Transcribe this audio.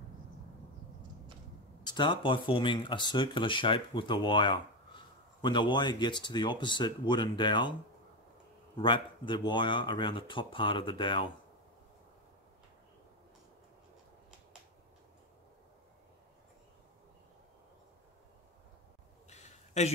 Start by forming a circular shape with the wire. When the wire gets to the opposite wooden dowel, wrap the wire around the top part of the dowel. As